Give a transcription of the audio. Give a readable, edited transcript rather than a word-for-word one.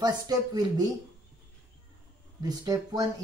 First step will be, the step 1.